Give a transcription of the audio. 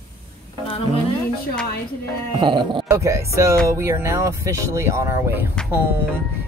Not being shy today. Okay, so we are now officially on our way home.